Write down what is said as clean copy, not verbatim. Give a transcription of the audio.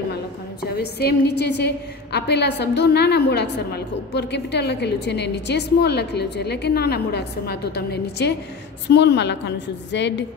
લખવાનું છે. હવે સેમ નીચે છે, આપેલા શબ્દો નાના મૂળાક્ષરમાં લખો. ઉપર કેપિટલ લખેલું છે ને નીચે સ્મોલ લખેલું છે, એટલે કે નાના મૂળાક્ષરમાં, તો તમને નીચે સ્મોલમાં લખવાનું છે. ઝેડ.